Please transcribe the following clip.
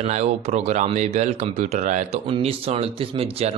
आया वो programmable computer आया। तो 1938 में।